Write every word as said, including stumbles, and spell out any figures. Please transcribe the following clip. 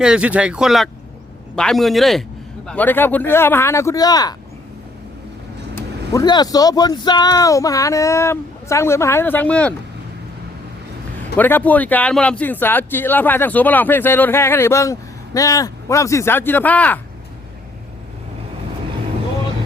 เนี่ยสิใช้คนละ หลายหมื่นอยู่เลยสวัสดีครับคุณเอื้อมาหานะคุณเอื้อ คุณเอื้อโสพลเศร้ามาหาเนี่ยสร้างหมื่นมาหานะสร้างหมื่น สวัสดีครับผู้บริการหมอลำซิ่งสาวจิรภาทั้งสูงมาลองเพลงใส่รถแค่แค่ไหนเบิ้งเนี่ยหมอลำซิ่งสาวจิรภา